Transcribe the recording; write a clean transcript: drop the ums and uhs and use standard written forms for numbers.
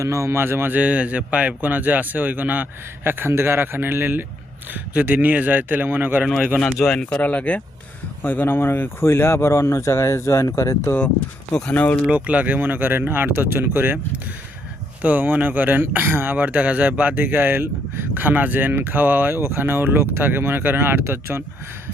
জন্য মাঝে মাঝে যে পাইপ গোনা যে আছে ওই গোনা একখান থেকে আর একখানে যদি নিয়ে যায় তাহলে মনে করেন ওই গোনা জয়েন করা লাগে। ওই গোনা মনে করেন খুইলে আবার অন্য জায়গায় জয়েন করে, তো ওখানেও লোক লাগে মনে করেন 8-10 জন করে। তো মনে করেন আবার দেখা যায় বাদি গায়ে খানা যেন খাওয়া হয়, ওখানেও লোক থাকে মনে করেন 8-10 জন।